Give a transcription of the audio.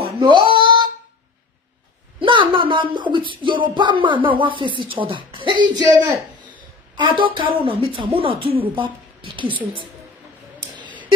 No. Now, with Yoruba man now, wan face each other. Hey, Jeme. I don carry una meet am, una do Yoruba pikin something.